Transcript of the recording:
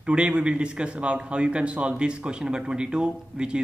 Today we will discuss about how you can solve this question number 22, which is